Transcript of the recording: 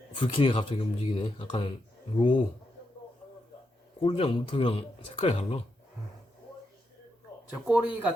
불키니가 갑자기 움직이네. 아까는 오, 꼬리랑 몸통이랑 색깔이 달라. 저 꼬리가.